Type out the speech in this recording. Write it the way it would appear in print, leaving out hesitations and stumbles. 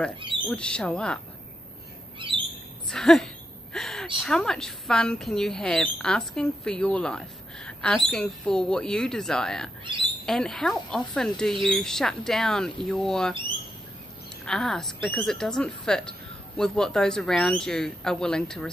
It would show up. So how much fun can you have asking for your life, asking for what you desire? And how often do you shut down your ask because it doesn't fit with what those around you are willing to